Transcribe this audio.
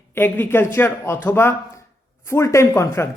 Agriculture অথবা full time contract.